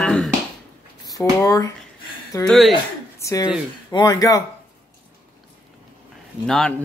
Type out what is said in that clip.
4, 3, 2, 1, go. Not.